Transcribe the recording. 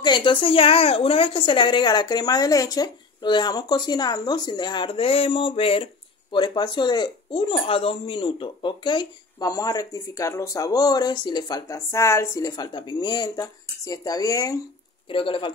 Ok, entonces ya una vez que se le agrega la crema de leche, lo dejamos cocinando sin dejar de mover por espacio de 1 a 2 minutos, ¿ok? Vamos a rectificar los sabores, si le falta sal, si le falta pimienta, si está bien. Creo que le falta.